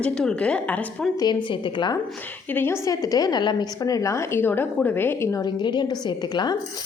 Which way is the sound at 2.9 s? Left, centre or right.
Left.